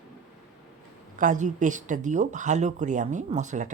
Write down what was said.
কাজুর পেস্টটা দিয়েও ভালো করে আমি মশলাটা।